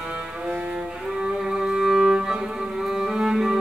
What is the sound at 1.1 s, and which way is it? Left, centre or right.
Music, centre.